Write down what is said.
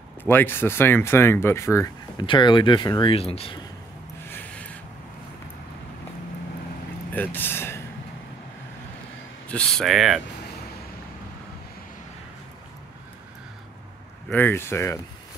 likes the same thing, but for entirely different reasons. It's just sad. Very sad.